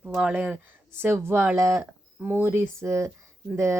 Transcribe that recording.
வாழை, செவ்வாழை, மூரிஸு, இந்த.